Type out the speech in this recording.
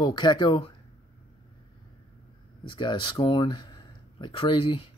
Kekko. This guy is scoring like crazy.